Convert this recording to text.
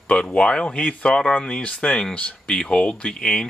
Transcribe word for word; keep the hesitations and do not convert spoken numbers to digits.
But while he thought on these things, behold, the angel